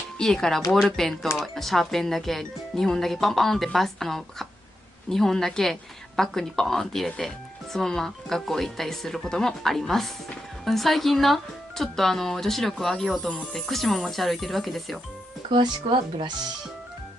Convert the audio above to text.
家からボールペンとシャーペンだけ2本だけポンポンってバス、2本だけバッグにポーンって入れて、そのまま学校行ったりすることもあります。最近な、ちょっと女子力を上げようと思って、櫛も持ち歩いてるわけですよ。詳しくはブラシ。